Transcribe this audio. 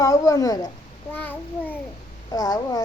വാവ് പോന്ന് പറ. വാവ്.